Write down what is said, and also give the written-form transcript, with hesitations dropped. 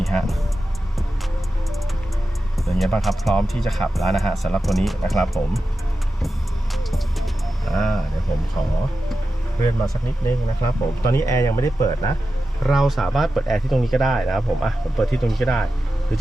นี่ฮะ เป็นไงบ้างครับพร้อมที่จะขับแล้วนะฮะสำหรับตัวนี้นะครับผม เดี๋ยวผมขอ เลื่อนมาสักนิดนึงนะครับผมตอนนี้แอร์ยังไม่ได้เปิดนะ เราสามารถเปิดแอร์ที่ตรงนี้ก็ได้นะครับผมอ่ะผมเปิดที่ตรงนี้ก็ได้ หรือ